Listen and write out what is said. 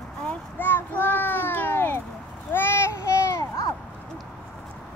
I have that one. Right here. Oh.